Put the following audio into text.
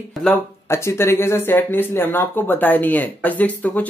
मतलब अच्छी तरीके से सेट नहीं, इसलिए हमने आपको बताया नहीं है। आज देख सकते हो कुछ।